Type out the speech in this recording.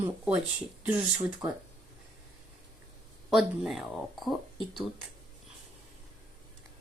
Очі дуже швидко. Одне око, і тут.